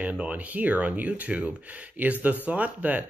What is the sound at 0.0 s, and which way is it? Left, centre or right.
Speech, right.